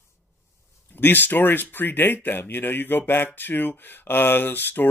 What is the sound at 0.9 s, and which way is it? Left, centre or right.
Speech, left.